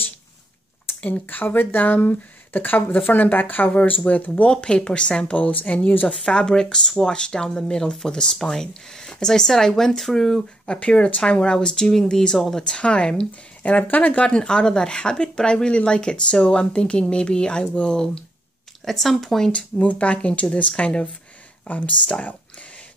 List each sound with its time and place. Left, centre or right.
1.0 s speech: left
4.5 s speech: centre
6.1 s speech: centre
10.7 s speech: left
12.6 s speech: centre
13.6 s speech: left; by 19.5 s centre
19.5 s speech: left